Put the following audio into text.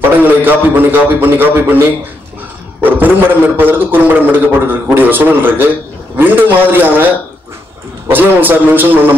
படங்களை காப்பி பண்ணி காப்பி பண்ணி காப்பி பண்ணி ஒரு பெரும்படம் எடுப்பதற்கு குறும்படம் எடுக்கப்பட்டு இருக்கக்கூடிய ஒரு சூழல் இருக்கு. விண்டு மாதிரியான வசந்தம் சார் மென்ஷன் பண்ண.